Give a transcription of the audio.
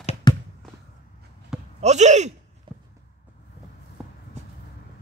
آجی.